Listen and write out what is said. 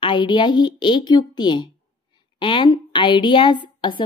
Idea ही एक युक्ती आहे. अँड आयडियाज असं.